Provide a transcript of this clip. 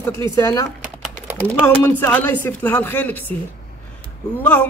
لي أنا، اللهم انت على يصيفط لها الخير الكثير. اللهم.